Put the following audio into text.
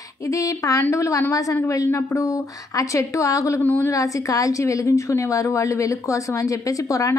ఇది పాండవులు వనవాసానికి వెళ్ళినప్పుడు ఆ చెట్టు ఆకులకు నూనె రాసి కాల్చి వెలిగించుకునేవారు వాళ్ళు వెలుగు కోసం అని చెప్పేసి పురాణ.